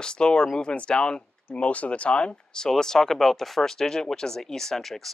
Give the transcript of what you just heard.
Slower movements down most of the time. So let's talk about the first digit, which is the eccentric.